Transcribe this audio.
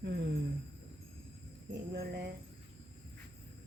ถีบโลดแหละ